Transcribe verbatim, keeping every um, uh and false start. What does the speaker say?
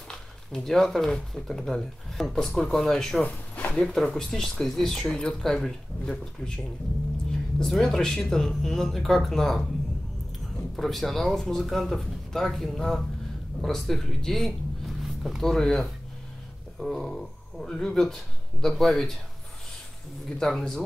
медиаторы и так далее. Поскольку она еще электроакустическая, здесь еще идет кабель для подключения. Инструмент рассчитан на, как на профессионалов, музыкантов, так и на простых людей, которые э, любят добавить в гитарный звук.